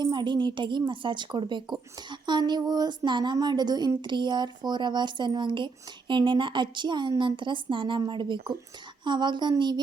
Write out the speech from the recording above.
ಮಾಡಿ ನೀಟಾಗಿ ಮಸಾಜ್ ಕೊಡಬೇಕು. ನೀವು ಸ್ನಾನ ಮಾಡೋದು ಇನ್ 3 or 4 hours ಅನ್ನುವಂಗೆ ಎಣ್ಣೆನ ಹಚ್ಚಿ ಆನಂತರ ಸ್ನಾನ ಮಾಡಬೇಕು. ಆವಾಗ ನೀವೇ.